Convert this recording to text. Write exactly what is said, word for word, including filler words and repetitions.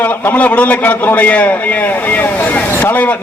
தமிழர் விடுதலை கழகத்தினுடைய தலைவர்.